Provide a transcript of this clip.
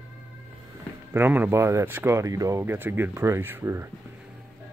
But I'm going to buy that Scotty dog. That's a good price for.